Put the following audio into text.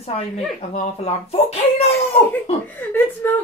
This is how you make a lava lamp volcano! It's Mount.